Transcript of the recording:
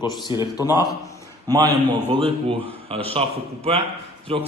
Також в сірих тонах. Маємо велику шафу купе.